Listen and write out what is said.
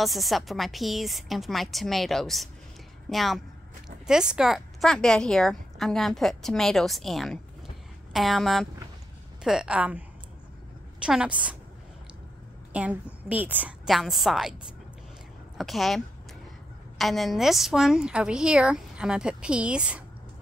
This up for my peas and for my tomatoes. Now, this front bed here, I'm going to put tomatoes in. And I'm going to put turnips and beets down the sides. Okay? And then this one over here, I'm going to put peas.